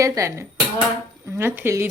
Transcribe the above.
હતા ને? નથી.